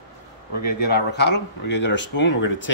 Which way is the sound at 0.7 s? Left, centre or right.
Left.